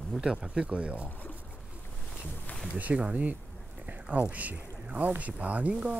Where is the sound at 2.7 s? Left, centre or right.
Right.